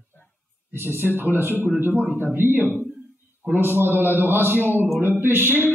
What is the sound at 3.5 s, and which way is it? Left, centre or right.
Speech, right.